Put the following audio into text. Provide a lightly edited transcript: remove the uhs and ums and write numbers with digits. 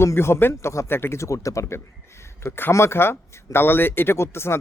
হবেন, তখন আপনি একটা কিছু করতে পারবেন। তো খামাখা দালালে এটা করতেছে না।